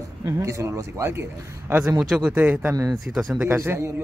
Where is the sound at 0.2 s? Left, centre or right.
Right.